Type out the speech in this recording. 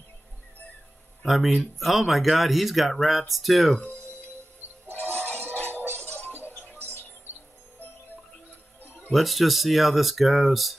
I mean, oh my God, he's got rats too. Let's just see how this goes.